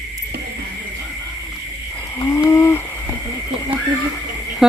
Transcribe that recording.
อ๋อ